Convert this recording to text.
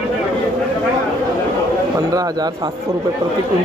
15,700 रुपये प्रति।